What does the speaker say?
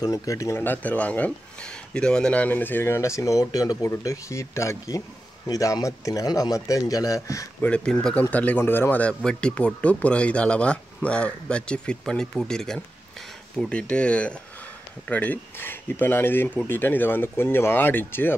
சொல்லி கேட்டிங்கன்னா தருவாங்க. இதை வந்து நான் என்ன செய்கிறேன்னா சின்ன ஓட்டு கொண்டு போட்டுட்டு ஹீட் ஆக்கி இதை அமர்த்தினான். அமர்த்த இஞ்சால பின்பக்கம் தள்ளி கொண்டு வரும். அதை வெட்டி போட்டு பிறகு இதை அளவாக வச்சு ஃபிட் பண்ணி பூட்டியிருக்கேன். பூட்டிட்டு ரெடி. இப்போ நான் இதையும் பூட்டிட்டேன். இதை வந்து கொஞ்சம் ஆடிச்சு.